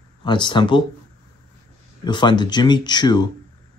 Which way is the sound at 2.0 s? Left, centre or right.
Centre.